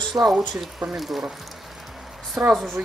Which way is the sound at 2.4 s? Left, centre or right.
Right.